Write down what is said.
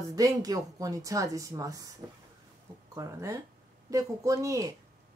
まず電気をここにチャージします。ここからね。で、ここに。